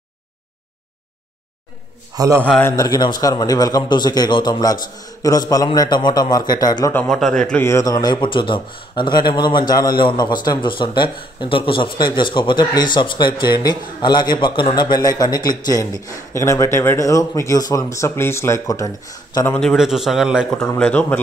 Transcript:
Hello hi అందరికీ నమస్కారం అండి. Welcome to CK Gowtham Vlogs. ఈరోజు పలమనేరు టమోటా మార్కెట్ యార్డ్లో టమోటా రేట్లు ఏ విధంగా ఉన్నాయో ఇప్పుడు చూద్దాం. అందుకంటే ముందు మన ఛానల్లో ఉన్న ఫస్ట్ టైం చూస్తుంటే ఇంతవరకు సబ్స్క్రైబ్ చేసుకోకపోతే ప్లీజ్ సబ్స్క్రైబ్ చేయండి. అలాగే పక్కనున్న బెల్ ఐకాన్ని క్లిక్ చేయండి. ఇక నేను పెట్టే వీడియో మీకు యూస్ఫుల్ అనిపిస్తే ప్లీజ్ లైక్ కొట్టండి. చాలా మంది వీడియో చూస్తాం కానీ లైక్ కొట్టడం లేదు. మీరు.